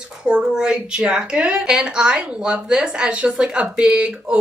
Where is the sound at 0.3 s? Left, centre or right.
Centre.